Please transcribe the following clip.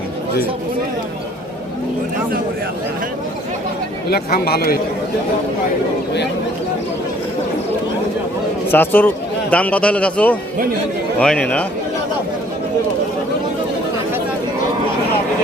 জি, এগুলা খাম ভালোই। চাচুর দাম কত হলো চাচু? হয়নি না?